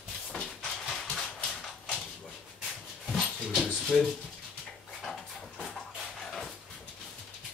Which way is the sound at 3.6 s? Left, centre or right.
Centre.